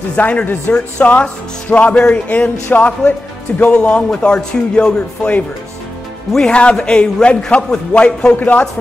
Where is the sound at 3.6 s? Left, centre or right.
Centre.